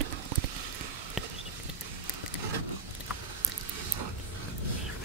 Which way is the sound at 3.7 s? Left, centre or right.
Right.